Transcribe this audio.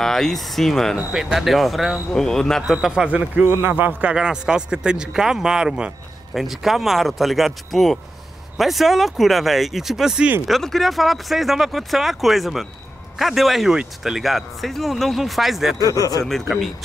Aí sim, mano. Um pedaço de frango. O Natan tá fazendo aqui o Navarro cagar nas calças, porque tem de Camaro, mano. Tem de Camaro, tá ligado? Tipo, vai ser uma loucura, velho. E tipo assim, eu não queria falar pra vocês não, mas aconteceu uma coisa, mano. Cadê o R8, tá ligado? Vocês não faz ideia do que aconteceu no meio do caminho.